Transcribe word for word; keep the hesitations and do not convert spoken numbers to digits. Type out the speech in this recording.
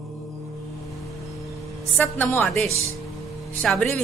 सतनमो आदेश. शाबरी.